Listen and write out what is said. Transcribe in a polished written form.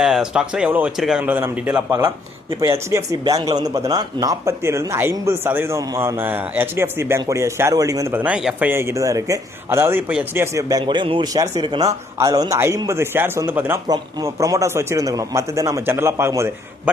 ஸ்டாக்ஸில் எவ்வளோ வச்சிருக்காங்கன்றதை நம்ம டீட்டெயிலாக பார்க்கலாம். இப்போ ஹெச்டிஎஃப்சி பேங்க்கில் வந்து பார்த்தீங்கன்னா 47லேருந்து 50% ஹெச்டிஎஃப்சி பேங்க்கோடைய ஷேர் ஹோல்டிங் வந்து பார்த்தீங்கன்னா எஃப்ஐஐ கிட்ட தான் இருக்குது. அதாவது இப்போ ஹெச்டிஎஃப்சி பேங்க்கோடைய 100 ஷேர்ஸ் இருக்குன்னா அதில் வந்து 50 ஷேர்ஸ் வந்து பார்த்தீங்கன்னா ப்ரொமோட்டர்ஸ் வச்சிருந்துக்கணும். மற்றது நம்ம ஜென்ரலாக பார்க்கும்போது. பட்